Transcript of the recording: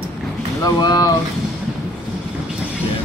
Hello world. Yeah.